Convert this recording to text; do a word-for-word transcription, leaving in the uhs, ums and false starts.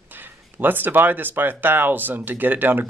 Let's divide this by a thousand to get it down to